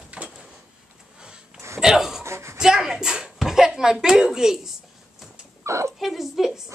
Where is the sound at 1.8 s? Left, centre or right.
Centre.